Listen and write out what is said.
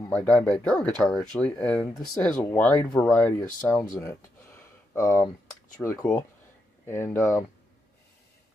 My Dimebag Darrell guitar, actually, and this has a wide variety of sounds in it. It's really cool, and